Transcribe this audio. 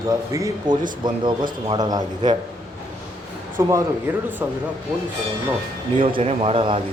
ಬಿಗಿ ಪೊಲೀಸ್ ಬಂದೋಬಸ್ತ್ ಮಾಡಲಾಗಿದೆ. ಸುಮಾರು 2000 ಪೊಲೀಸರನ್ನು ನಿಯೋಜನೆ ಮಾಡಲಾಗಿದೆ.